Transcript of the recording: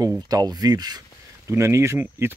Com o tal vírus do nanismo e